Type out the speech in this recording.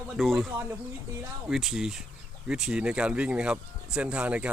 ดู ก่อนเดี๋ยวพรุ่งนี้ตีแล้ว วิธีในการวิ่งนะครับ เส้นทางในการ